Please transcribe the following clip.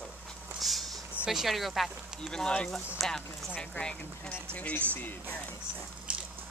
But she already wrote back. Love Even like them. Because I got Greg in it too. Hayseed.